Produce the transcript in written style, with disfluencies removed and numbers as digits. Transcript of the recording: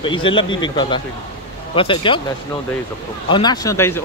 But he's a lovely big brother. What's that, Joe? National Day is October. Oh, National Day is.